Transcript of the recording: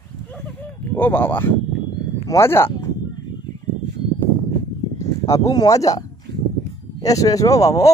ও বাবা মজা আবু মজা, এসো এসো, ও বাবা।